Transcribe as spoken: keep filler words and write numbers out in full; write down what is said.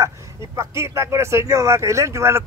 Ipakita ko na sa inyo mga kailin kung ano.